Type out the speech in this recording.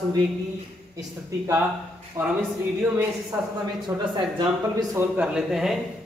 सूर्य की स्थिति का। और हम इस वीडियो में इसके साथ साथ हम एक छोटा सा एग्जाम्पल भी सोल्व कर लेते हैं।